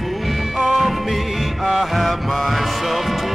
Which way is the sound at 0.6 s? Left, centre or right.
Centre.